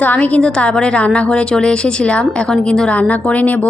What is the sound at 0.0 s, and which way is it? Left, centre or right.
A woman's voice, left.